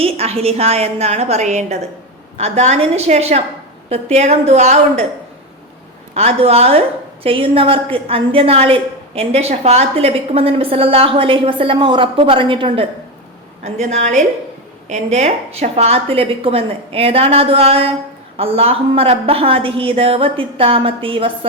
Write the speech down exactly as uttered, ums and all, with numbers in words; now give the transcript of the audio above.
അഹ്ലിഹ എന്നാണ് പറയേണ്ടത്. അദാനിന് ശേഷം പ്രത്യേകം ദുആ ഉണ്ട്. ആ ദുആ ചെയ്യുന്നവർക്ക് അന്ത്യനാളിൽ എന്റെ ഷഫാഅത്ത് ലഭിക്കുമെന്ന് നബി സല്ലല്ലാഹു അലൈഹി വസല്ലമ ഉറപ്പ് പറഞ്ഞിട്ടുണ്ട്. അന്ത്യനാളിൽ എന്റെ ഷഫാഅത്ത് ലഭിക്കുമെന്ന്. ഏതാണ് ആ ദുആ? അല്ലാഹുമ്മ റബ്ബ ഹാദിഹി ദഅവത്തി താമത്തി.